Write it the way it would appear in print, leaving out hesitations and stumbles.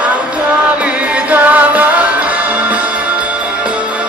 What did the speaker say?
Guitarra.